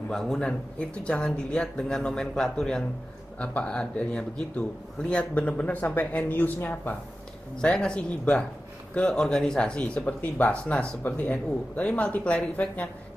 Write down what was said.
Pembangunan itu jangan dilihat dengan nomenklatur yang apa adanya begitu. Lihat benar-benar sampai end use-nya apa. Saya ngasih hibah ke organisasi seperti Baznas, seperti NU, tapi multiplier effect-nya.